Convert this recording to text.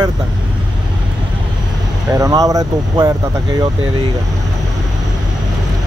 Puerta. Pero no abre tu puerta hasta que yo te diga.